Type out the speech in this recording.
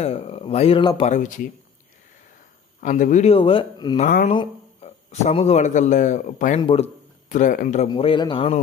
வைரலாக பரவிச்சு. அந்த வீடியோவை நானும் சமூக வலைத்தளத்தில் பயன்படுத்துகிற என்ற முறையில் நானும்.